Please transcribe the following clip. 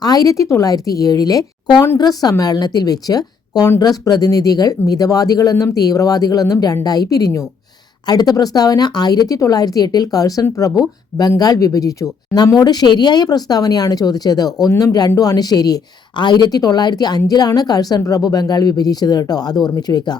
1907-ലെ കോൺഗ്രസ് സമ്മേളനത്തിൽ വെച്ച് കോൺഗ്രസ് പ്രതിനിധികൾ മിതവാദികളെന്നും തീവ്രവാദികളെന്നും രണ്ടായി പിരിഞ്ഞു. അടുത്ത പ്രസ്താവന, 1908-ൽ കഴ്സൺ പ്രഭു ബംഗാൾ വിഭജിച്ചു. നമ്മോട് ശരിയായ പ്രസ്താവനയാണ് ചോദിച്ചത്. ഒന്നും രണ്ടുമാണ് ശരി. 1905-ലാണ് കഴ്സൺ പ്രഭു ബംഗാൾ വിഭജിച്ചത് കേട്ടോ, അത് ഓർമ്മിച്ചു വെക്കുക.